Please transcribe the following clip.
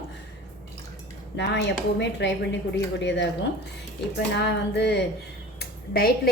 நான் எப்போவுமே ட்ரை பண்ணி குடிக்கக்கூடியதாகும். இப்போ நான் வந்து டயட்டில்.